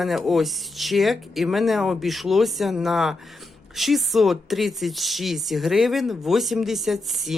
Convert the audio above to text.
Мене ось чек, і в мене обійшлося на 636 гривень 87.